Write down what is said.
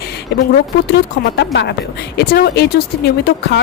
এবং রোগ প্রতিরোধ ক্ষমতা বাড়াবেও। এছাড়াও এই জুসটি নিয়মিত খাওয়ার